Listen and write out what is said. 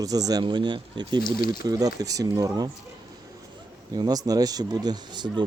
Заземлення, який буде відповідати всім нормам. І у нас нарешті буде все добре.